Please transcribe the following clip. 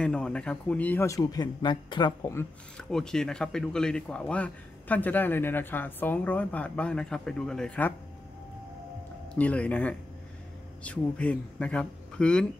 น่นอนนะครับ คู่นี้ยี่ห้อชูเพนนะครับผมโอเคนะครับ ไปดูกันเลยดีกว่าว่าท่านจะได้อะไรในราคา 200 บาทบ้างนะครับ ไปดูกันเลยครับ นี่เลยนะฮะ ชูเพนนะครับ พื้น